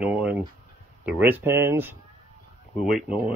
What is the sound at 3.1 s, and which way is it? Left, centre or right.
Speech, left.